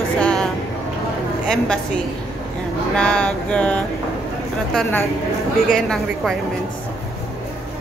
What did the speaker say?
Sa embassy. Ayan, nagbigay ng requirements.